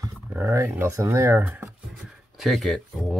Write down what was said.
All right, nothing there. Ticket.